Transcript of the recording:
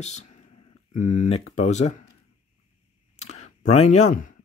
Nick Bosa. Brian Young.